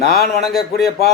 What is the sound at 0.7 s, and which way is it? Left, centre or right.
Speech, left.